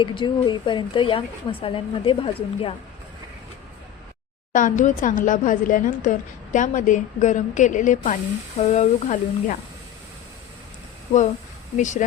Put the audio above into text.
एकजीव होईपर्यंत या मसाल्यांमध्ये भाजून घ्या. तांदूळ चांगला भाजल्यानंतर त्यामध्ये गरम केलेले पाणी हळूहळू घालून घ्या व मिश्रण.